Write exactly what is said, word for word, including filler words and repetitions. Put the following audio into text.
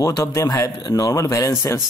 Both of them have normal valence shells.